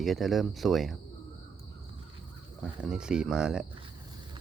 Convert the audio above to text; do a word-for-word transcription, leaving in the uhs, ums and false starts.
ก็จะเริ่มสวยครับ อันนี้สีมาแล้ว